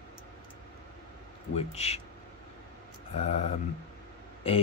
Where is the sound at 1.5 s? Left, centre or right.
Centre.